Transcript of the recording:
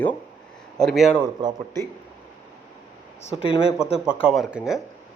அருமையான ஒரு ப்ராப்பர்ட்டி. சுற்றிலுமே பார்த்து பக்காவாக இருக்குங்க.